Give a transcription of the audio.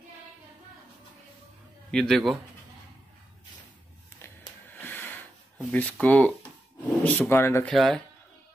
ये देखो, अब इसको सुखाने रखा है।